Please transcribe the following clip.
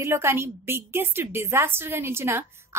లో కానీ biggest disaster గా నిలిచిన.